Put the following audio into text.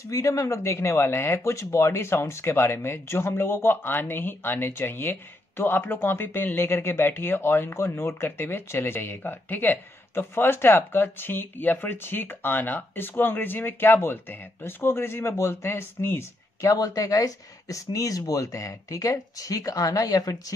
इस वीडियो में हम लोग देखने वाले हैं कुछ बॉडी साउंड्स के बारे में जो हम लोगों को आने ही आने चाहिए। तो आप लोग कॉपी पेन लेकर के बैठिए और इनको नोट करते हुए चले जाइएगा, ठीक है। तो फर्स्ट है आपका छींक या फिर छींक आना। इसको अंग्रेजी में क्या बोलते हैं? तो इसको अंग्रेजी में बोलते हैं स्नीज। क्या बोलते हैं गाइस? स्नीज बोलते हैं, ठीक है। छींक आना या फिर छींक।